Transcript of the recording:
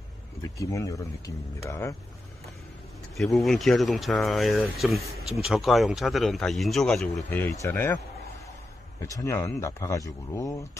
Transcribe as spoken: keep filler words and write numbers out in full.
느낌은 이런 느낌입니다. 대부분 기아자동차의 좀, 좀 저가형 차들은 다 인조가죽으로 되어 있잖아요. 천연 나파 가죽으로.